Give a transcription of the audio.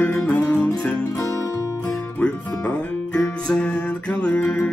Mountain with the bikers and the color.